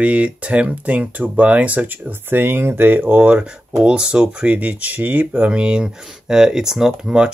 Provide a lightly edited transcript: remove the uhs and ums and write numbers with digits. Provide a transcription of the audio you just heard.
Tempting to buy such a thing. They are also pretty cheap. I mean, it's not much.